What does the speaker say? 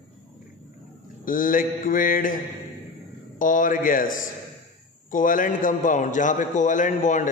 Liquid और gas. Covalent compound, जहां पे कोवैलेंट बॉन्ड है।